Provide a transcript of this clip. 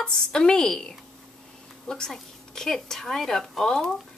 That's me. Looks like kid tied up all